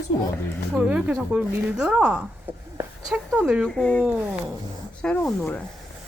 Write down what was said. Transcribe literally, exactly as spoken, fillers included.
안 해. 그걸 왜 이렇게 자꾸 밀더라? 책도 밀고 새로운 노래.